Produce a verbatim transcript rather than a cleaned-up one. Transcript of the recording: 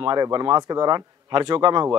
हमारे वनवास के दौरान हरचौका में हुआ।